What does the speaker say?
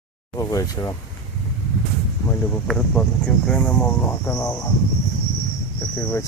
Вечора. Ми любі передплатники україномовного каналу. Такий вечір.